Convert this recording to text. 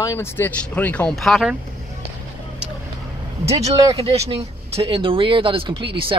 Diamond stitched honeycomb pattern. Digital air conditioning in the rear that is completely separate.